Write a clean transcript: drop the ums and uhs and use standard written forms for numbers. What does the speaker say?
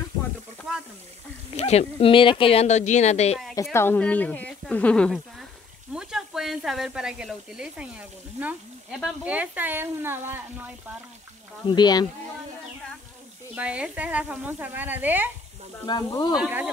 4x4, mira. Que, mire que yo ando llena de Estados Unidos. Muchos pueden saber para qué lo utilizan y algunos no. ¿Es bambú? Esta es una vara, no hay parra aquí. Bien. Esta es la famosa vara de bambú. Gracias.